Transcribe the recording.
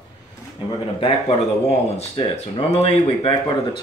And we're going to back butter the wall instead. So normally we back butter the